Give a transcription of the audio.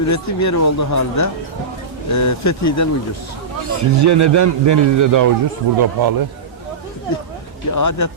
Üretim yeri olduğu halde Fethiye'den ucuz. Sizce neden Denizli'de daha ucuz, burada pahalı? Bir adet.